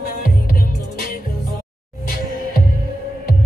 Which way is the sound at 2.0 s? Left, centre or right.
Left.